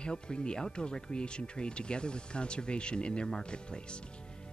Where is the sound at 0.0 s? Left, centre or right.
Left.